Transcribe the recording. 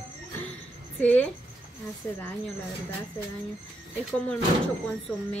Sí, hace daño, la verdad, hace daño. Es como el mucho consomé.